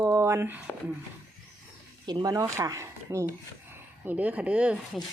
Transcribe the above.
อน เห็นบ่เนาะค่ะ นี่ นี่เด้อค่ะเด้อ นี่